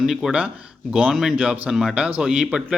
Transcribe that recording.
అన్నీ కూడా government jobs అనమాట. సో ఈ పర్టికులర్